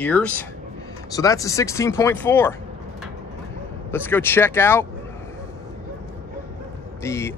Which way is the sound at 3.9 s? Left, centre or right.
Centre.